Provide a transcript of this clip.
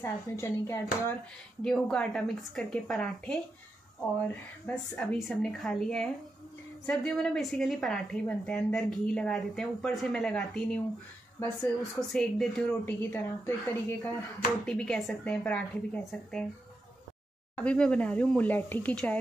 साथ में चने के आटे और गेहूं का आटा मिक्स करके पराठे, और बस अभी सबने खा लिया है। सर्दियों में ना बेसिकली पराठे ही बनते हैं, अंदर घी लगा देते हैं, ऊपर से मैं लगाती नहीं हूँ, बस उसको सेक देती हूँ रोटी की तरह, तो एक तरीके का रोटी भी कह सकते हैं, पराठे भी कह सकते हैं। अभी मैं बना रही हूँ मुलैठी की चाय।